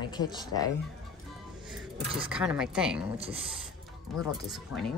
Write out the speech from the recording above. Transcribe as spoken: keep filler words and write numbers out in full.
My kitsch day, which is kind of my thing, which is a little disappointing.